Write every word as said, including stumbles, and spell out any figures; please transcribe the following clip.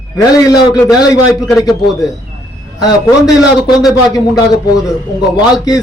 வேலை இல்லாதவர்களுக்கு வேலை வாய்ப்பு கிடைக்க போகுது. அஹ், குழந்தை இல்லாத குழந்தை பாக்கியம் உண்டாக போகுது. உங்க வாழ்க்கையை.